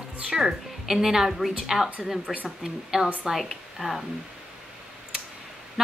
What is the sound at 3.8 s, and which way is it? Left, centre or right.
Speech, centre.